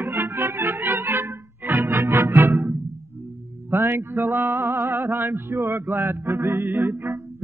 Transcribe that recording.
Thanks a lot, I'm sure glad to be.